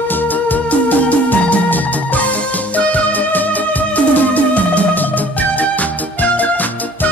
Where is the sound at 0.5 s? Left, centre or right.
Left.